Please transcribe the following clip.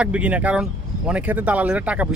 লাগবে কিনা, কারণ অনেক ক্ষেত্রে দালালেরা টাকা পয়সা।